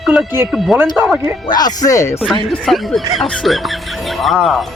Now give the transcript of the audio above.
গুলো কি একটু বলেন তো আমাকে। ওই আছে, সায়েন্সের সাবজেক্ট আছে।